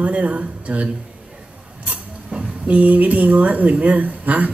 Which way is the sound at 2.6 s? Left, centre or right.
Right.